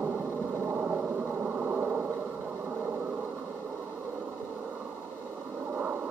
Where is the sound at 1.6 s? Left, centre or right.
Right.